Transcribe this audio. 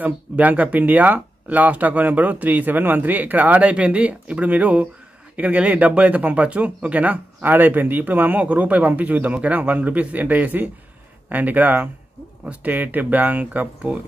Bank of India, last account number 3713. ఇక్కడ add అయిపోయింది. ఇప్పుడు మీరు ఇక్కడికి వెళ్ళి డబ్బులు అయితే పంపచ్చు, ఓకేనా? యాడ్ అయిపోయింది. ఇప్పుడు మనము ఒక రూపాయి పంపి చూద్దాం, ఓకేనా? 1 రూపీస్ ఎంటర్ చేసి అండ్ ఇక్కడ state bank of.